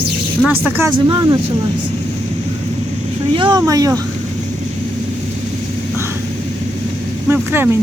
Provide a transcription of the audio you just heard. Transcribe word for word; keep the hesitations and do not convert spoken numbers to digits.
У нас така зима почалась, що йо-майо. Ми в Кремінь.